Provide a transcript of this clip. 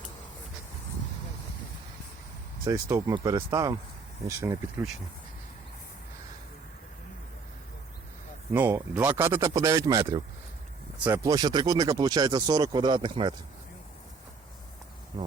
Цей стовп ми переставимо, він ще не підключений. Ну, два катета по 9 метрів. Це площа трикутника виходить 40 квадратних метрів.